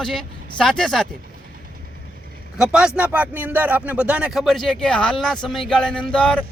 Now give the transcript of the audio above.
છે. સાથે સાથે કપાસના પાકની અંદર આપને બધાને ખબર છે કે હાલના સમયગાળાની અંદર